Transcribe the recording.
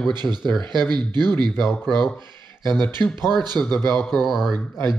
Which is their heavy duty Velcro. And the two parts of the Velcro are